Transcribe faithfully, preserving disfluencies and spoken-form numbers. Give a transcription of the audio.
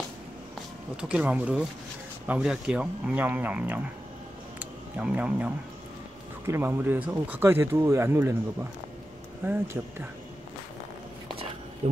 어, 토끼를 마무리, 마무리할게요. 냠냠냠 냠냠냠. 토끼를 마무리해서 어, 가까이 대도 안 놀라는 거 봐. 아, 귀엽다. 자.